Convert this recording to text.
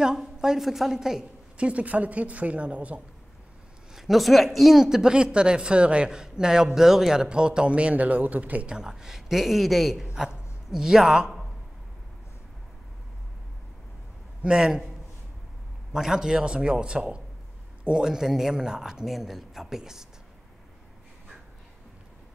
Ja, vad är det för kvalitet? Finns det kvalitetsskillnader och sånt? Något som jag inte berättade för er när jag började prata om Mendel och återupptäckarna, det är det att ja, men man kan inte göra som jag sa och inte nämna att Mendel var bäst.